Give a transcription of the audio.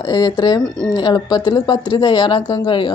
എത്രയും എളുപ്പത്തിൽ പത്തിരി തയ്യാറാക്കാൻ കഴിയും.